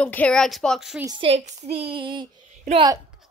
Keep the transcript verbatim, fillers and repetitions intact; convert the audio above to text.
Don't care, Xbox three sixty. You know what?